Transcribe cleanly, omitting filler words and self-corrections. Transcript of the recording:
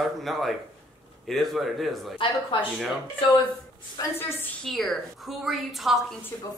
From that, like, it is what it is. Like, I have a question. You know? So if Spencer's here, who were you talking to before?